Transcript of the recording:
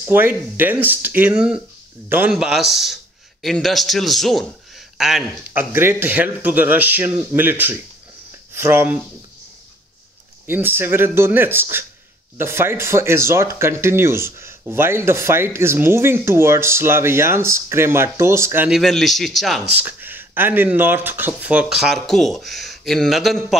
Quite dense in Donbass industrial zone and a great help to the Russian military. From in Severodonetsk, the fight for Azot continues while the fight is moving towards Slavyansk, Kramatorsk and even Lysychansk, and in north for Kharkov. In northern